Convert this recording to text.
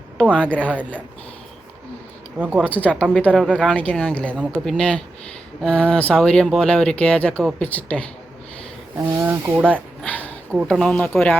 ഒട്ടും ആഗ്രഹമില്ല. അപ്പം കുറച്ച് ചട്ടമ്പിത്തരമൊക്കെ കാണിക്കണമെങ്കിലേ നമുക്ക് പിന്നെ സൗകര്യം പോലെ ഒരു കേജൊക്കെ ഒപ്പിച്ചിട്ടേ കൂടെ കൂട്ടണമെന്നൊക്കെ.